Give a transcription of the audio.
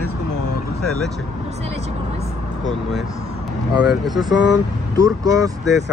Es como dulce de leche. Dulce de leche con nuez. Con nuez. A ver, esos son turcos de